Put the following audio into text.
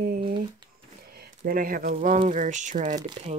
Then I have a longer shred